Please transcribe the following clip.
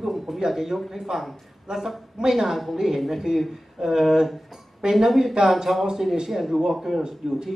ผมอยากจะยกให้ฟัง และสักไม่นานคงได้เห็นนะคือ เป็นนักวิชาการชาวออสเตรเลียชื่อแอนดรูว์วอลเกอร์อยู่ที่